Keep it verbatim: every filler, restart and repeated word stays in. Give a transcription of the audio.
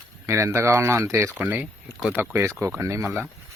మీరు ఎంత కావాలనో అంతే వేసుకోండి, ఎక్కువ తక్కువ వేసుకోకండి మళ్ళీ.